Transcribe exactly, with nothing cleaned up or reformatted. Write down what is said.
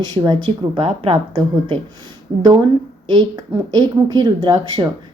शिवाची कृपा प्राप्त होते. दोन एक एकमुखी रुद्राक्ष.